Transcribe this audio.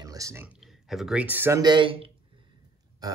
And listening. Have a great Sunday.